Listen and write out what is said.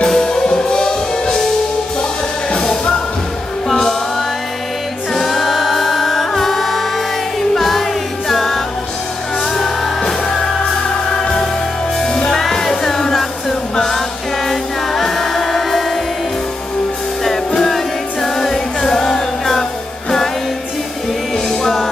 ซ้อมกันได้เลยครับผม ปล่อยเธอ ให้ไป จากฉัน แม้จะรักเธอมากแค่ไหน แต่เพื่อให้เธอได้เจอกับใครที่ดีกว่า